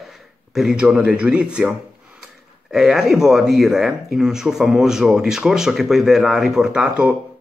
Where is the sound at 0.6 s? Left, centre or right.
Centre.